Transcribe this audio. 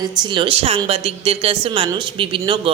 ছিল সাংবাদিকদের কাছে মানুষ বিভিন্ন।